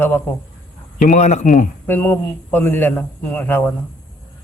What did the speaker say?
Asawa ko. Yung mga anak mo. May mga pamilya na, mga asawa na.